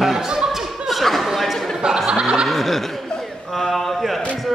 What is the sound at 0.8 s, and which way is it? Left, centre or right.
Chatter, centre.